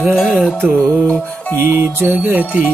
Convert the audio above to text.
ఈ జగతి.